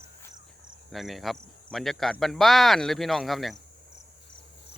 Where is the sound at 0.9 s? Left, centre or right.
Centre.